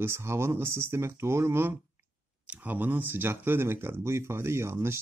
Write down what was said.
Havanın ısısı demek doğru mu? Havanın sıcaklığı demek lazım. Bu ifade yanlış.